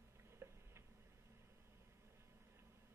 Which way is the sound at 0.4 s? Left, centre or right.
Right.